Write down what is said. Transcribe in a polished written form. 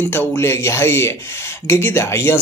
Inta uu leeyahay gegida ayaan.